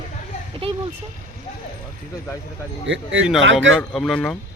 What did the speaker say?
এটাই বলছে। কি নাম আপনার? আপনার নাম?